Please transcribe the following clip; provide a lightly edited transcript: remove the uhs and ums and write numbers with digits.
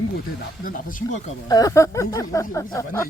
거 같아. 난 아빠 신고할까봐. 여기서 만약.